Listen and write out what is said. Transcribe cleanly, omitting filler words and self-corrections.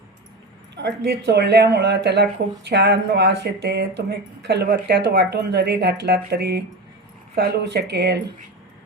अगदी चोळल्यामुळं त्याला खूप छान वास येते. तुम्ही खलबत्त्यात वाटून जरी घातलात तरी चालू शकेल.